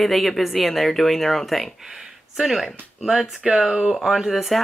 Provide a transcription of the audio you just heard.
They get busy and they're doing their own thing. So anyway, let's go on to the